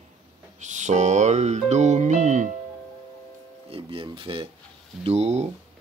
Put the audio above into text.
Sòl, do, mi. Ebyen, m fè do.